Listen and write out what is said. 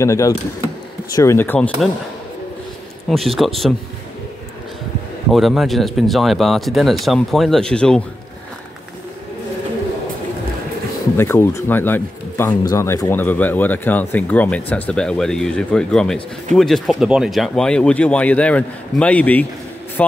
Going to go touring the continent. Oh, she's got some, I would imagine it's been Ziebarted then at some point. Look, she's all, they called like bungs, aren't they, for want of a better word? I can't think. Grommets, that's the better word to use it for it, grommets. You wouldn't just pop the bonnet, Jack, would you, while you're there? And maybe